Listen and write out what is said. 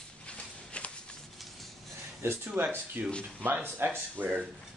is 2x cubed minus x squared.